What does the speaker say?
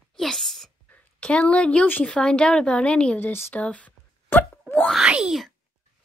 Yes. Can't let Yoshi find out about any of this stuff. But why?